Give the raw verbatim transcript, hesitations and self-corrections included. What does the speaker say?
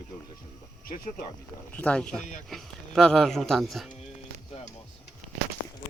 Czytajcie. Plaża w Żółtance. Demos.